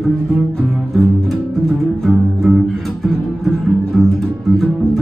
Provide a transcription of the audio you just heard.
(no speech)